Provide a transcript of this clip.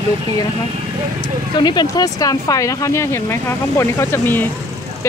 รูปีนะคะ ตรงนี้เป็นเทศกาลไฟนะคะเนี่ยเห็นไหมคะข้างบนนี้เขาจะมี